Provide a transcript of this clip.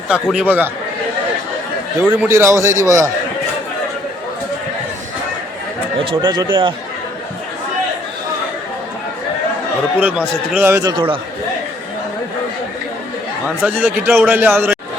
टाकून ही बघा, एवढी मोठी रावस आहे ती बघा. या छोट्या छोट्या भरपूर आहेत मासे. तिकडे जावे चल थोडा. माणसाची जर किटा उडाली आज.